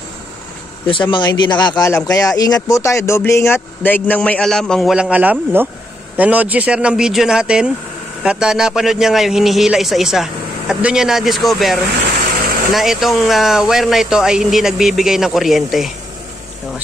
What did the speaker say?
Doon sa mga hindi nakakaalam. Kaya ingat po tayo, doble ingat, daig ng may alam ang walang alam, no? Nanood si sir ng video natin at napanood niya ngayon hinihila isa-isa. At doon niya na-discover na itong wire na ito ay hindi nagbibigay ng kuryente. No?